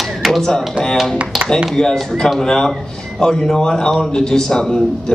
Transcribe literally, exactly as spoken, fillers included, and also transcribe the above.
What's up, fam? Thank you guys for coming out. Oh, you know what? I wanted to do something.